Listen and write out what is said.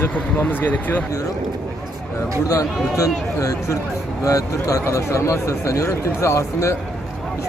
Kurtulmamız gerekiyor. Diyorum. Buradan bütün Kürt ve Türk arkadaşlarıma sesleniyorum. Kimse aslında.